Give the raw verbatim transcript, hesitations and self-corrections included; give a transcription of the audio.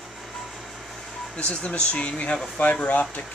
This is the machine. We have a fiber optic